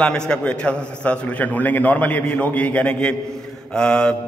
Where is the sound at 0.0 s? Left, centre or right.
Centre.